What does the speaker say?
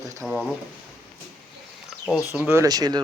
Tamamı. Olsun, böyle şeyler.